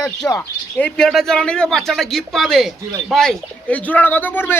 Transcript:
100। এই পেয়ারটা যারা নেবে বাচ্চাটা গিফট পাবে। ভাই এই জোড়াটা কত পড়বে?